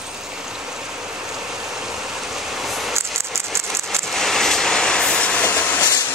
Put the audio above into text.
(no speech)